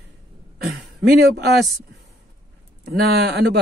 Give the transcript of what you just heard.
Many of us na ano ba,